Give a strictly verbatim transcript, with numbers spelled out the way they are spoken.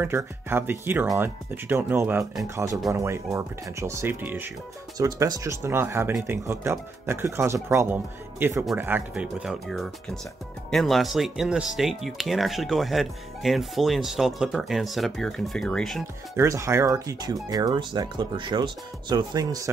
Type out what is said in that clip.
Printer have the heater on that you don't know about and cause a runaway or a potential safety issue. So it's best just to not have anything hooked up that could cause a problem if it were to activate without your consent. And lastly, in this state, you can actually go ahead and fully install Klipper and set up your configuration. There is a hierarchy to errors that Klipper shows, so things such